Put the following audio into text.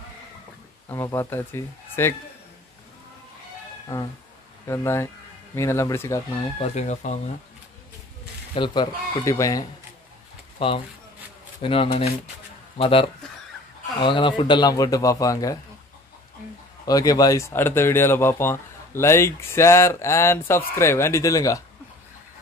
நம்ம பார்த்தாச்சு. சேக் இவன் தான் மீனெல்லாம் பிடிச்சி காட்டினாங்க. பார்த்துங்க ஃபார்மு. ஹெல்ப்பர் குட்டி பையன் ஃபார்ம். வினு அண்ணனின் மதர், அவங்க தான் ஃபுட்டெல்லாம் போட்டு பார்ப்பாங்க. ஓகே பாய்ஸ், அடுத்த வீடியோவில் பார்ப்போம். Like, share and subscribe. வேண்டி சொல்லுங்க.